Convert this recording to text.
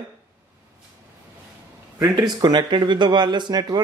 Printer is connected with the wireless network.